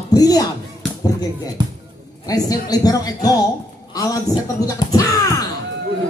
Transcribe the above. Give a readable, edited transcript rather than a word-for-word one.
Brilian bergenggeng. Resep libero Eko, Alan center punya kecah.